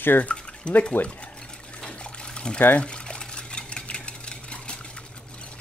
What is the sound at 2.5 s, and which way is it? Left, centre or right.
Speech, left.